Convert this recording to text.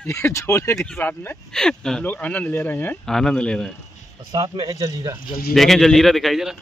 ये छोले के साथ में हम लोग आनंद ले रहे हैं। आनंद ले रहे हैं। और साथ में है जलजीरा। देखें जलजीरा दिखाई जरा।